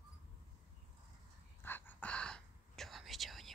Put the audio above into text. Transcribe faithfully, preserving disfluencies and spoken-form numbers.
A, a, a čo vám ešte o nej